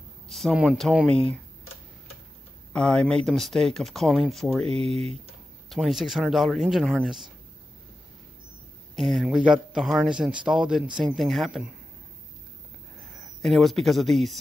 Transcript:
Someone told me I made the mistake of calling for a $2,600 engine harness. And we got the harness installed and same thing happened. And it was because of these.